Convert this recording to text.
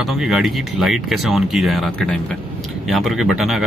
हूँ कि गाड़ी की लाइट कैसे ऑन की जाए रात के टाइम पे। यहाँ पर के बटन है, अगर